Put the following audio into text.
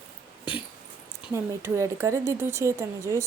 મેં મીઠું એડ કરી દીધું છે, તમે જોઈ.